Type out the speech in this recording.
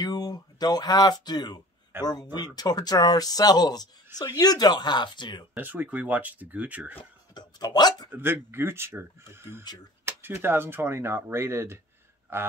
You don't have to. Where we torture ourselves so you don't have to. This week we watched The Goocher. The what? The Goocher. The Goocher. 2020, not rated.